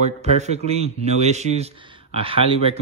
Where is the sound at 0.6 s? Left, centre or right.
Centre.